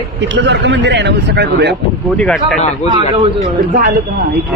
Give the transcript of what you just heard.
इथलं द्वारका मंदिर आहे ना, उद्या सकाळी करूया. गोदी घाट काय? तर झालं तर हा इथलं.